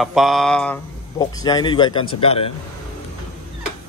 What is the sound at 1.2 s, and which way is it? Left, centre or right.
Speech, centre.